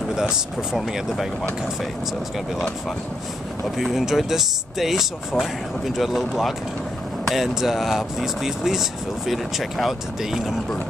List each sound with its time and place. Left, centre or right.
0.1 s speech: centre
3.7 s speech: centre